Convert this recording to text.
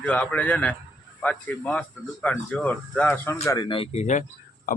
જો આપણે છે ને પાછી મસ્ત દુકાન જોરદાર શણગારી નાખી છે. આ.